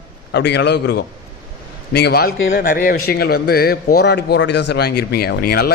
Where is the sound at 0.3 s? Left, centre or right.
Left.